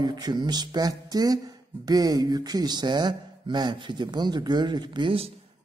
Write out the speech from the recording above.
Yükü müsbətdir, B yükü isə mənfidir. Bunu da görürük biz.